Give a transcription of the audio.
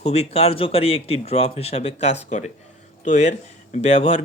খুবই কার্যকারী একটি ড্রপ হিসাবে কাজ করে। তো এর ব্যবহার।